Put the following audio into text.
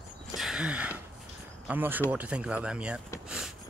I'm not sure what to think about them yet.